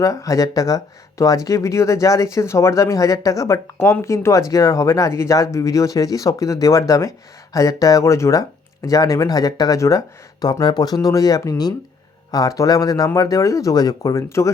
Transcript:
1000 টাকা। তো আজকের ভিডিওতে যা দেখছেন সবার দামই 1000 টাকা, বাট কম কিন্তু আজকের আর হবে না। আজকে যা ভিডিও ছেড়েছি সব কিন্তু দেওয়ার দামে 1000 টাকা করে জোড়া, যা নেবেন 1000 টাকা জোড়া। তো আপনার পছন্দ অনুযায়ী আপনি নিন, আর তলায় আমাদের নাম্বার দেওয়া রয়েছে, যোগাযোগ করবেন। চোখের।